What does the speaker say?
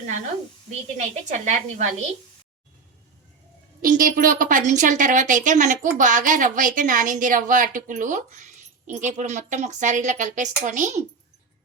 వీటిని అయితే చల్లారనివ్వాలి. ఇంకా ఇప్పుడు ఒక 10 నిమిషాల తర్వాత అయితే మనకు బాగా రవ్వ అయితే నానింది, రవ్వ అటుకులు. ఇంకా ఇప్పుడు మొత్తం ఒకసారి ఇలా కలిపేసుకొని.